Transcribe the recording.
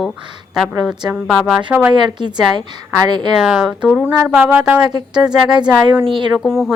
তারপরে হচ্ছে আমার বাবা, সবাই আর কি যায়। আর তরুণ আর বাবা তাও এক একটা জায়গায় যায়ও নি, এরকমও।